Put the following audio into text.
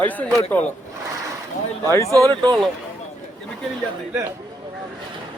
Ice നിങ്ങൾ ഇട്ടോളാം, ice ഓലിട്ടോളാം. കെമിക്കലില്ലാത്ത അല്ലേ?